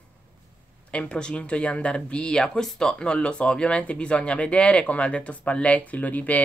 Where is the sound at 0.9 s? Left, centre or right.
Left.